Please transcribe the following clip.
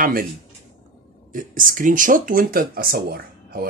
اعمل screenshot وانت اصورها.